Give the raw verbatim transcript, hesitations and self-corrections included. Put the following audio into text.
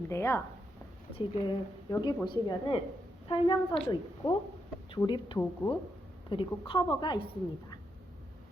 인데요. 지금 여기 보시면은 설명서도 있고 조립 도구 그리고 커버가 있습니다.